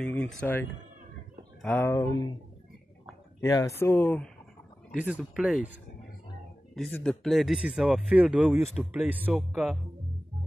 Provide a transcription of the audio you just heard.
Inside. Yeah, so this is the place. This is the place. This is our field where we used to play soccer.